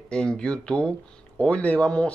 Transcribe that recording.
En YouTube. Hoy le vamos